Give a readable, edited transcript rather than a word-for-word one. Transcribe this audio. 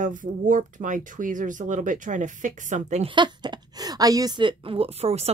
I've warped my tweezers a little bit trying to fix something. I used it for